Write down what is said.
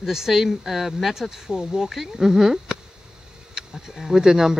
The same method for walking. But, With the number.